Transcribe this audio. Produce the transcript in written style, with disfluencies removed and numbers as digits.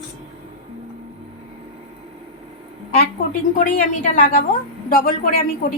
এক কোটিং করেই আমি এটা লাগাবো, ডবল করে আমি কোটিং।